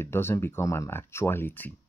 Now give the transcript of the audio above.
It doesn't become an actuality.